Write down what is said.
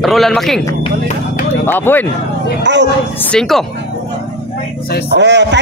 Roland Making. Point. Out. 5. Oh,